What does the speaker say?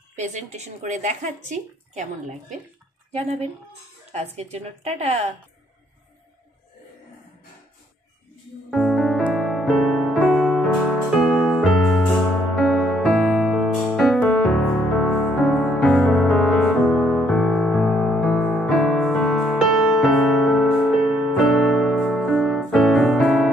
Presentation করে দেখাচ্ছি, কেমন লাগবে জানাবেন। আজকের জন্য টাটা।